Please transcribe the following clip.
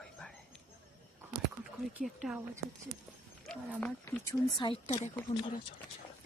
খটখট করে কি একটা আওয়াজ হচ্ছে। আর আমার পিছন সাইডটা দেখো বন্ধুরা।